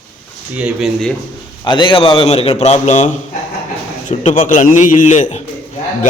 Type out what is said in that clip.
Tea అయిపోయింది. అదేగా బాబాయ్ మరి ఇక్కడ ప్రాబ్లం, చుట్టుపక్కల అన్నీ ఇల్లే.